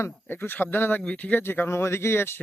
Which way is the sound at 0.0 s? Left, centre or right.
Left.